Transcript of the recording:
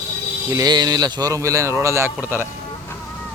ಇಲ್ಲಿ ಏನೂ ಇಲ್ಲ, ಶೋರೂಮ್ ಇಲ್ಲ, ರೋಡಲ್ಲಿ ಹಾಕ್ಬಿಡ್ತಾರೆ.